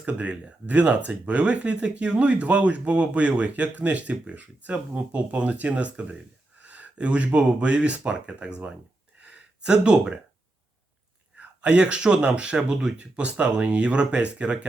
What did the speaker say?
Ескадрилья. 12 бойових літаків, ну і 2 учбово-бойових, як в книжці пишуть. Це повноцінна ескадрилья. Учбово-бойові спарки, так звані. Це добре. А якщо нам ще будуть поставлені європейські ракети,